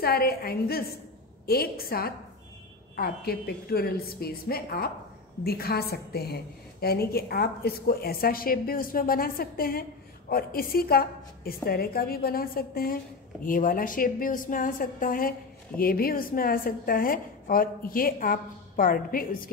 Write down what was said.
सारे एंगल्स एक साथ आपके पेक्टोरल स्पेस में आप दिखा सकते हैं, यानी कि आप इसको ऐसा शेप भी उसमें बना सकते हैं और इसी का इस तरह का भी बना सकते हैं, ये वाला शेप भी उसमें आ सकता है, ये भी उसमें आ सकता है और ये आप पार्ट भी उसके।